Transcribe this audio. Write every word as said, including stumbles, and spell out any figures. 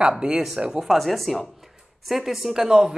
Cabeça, eu vou fazer assim, ó. cento e cinco é noventa.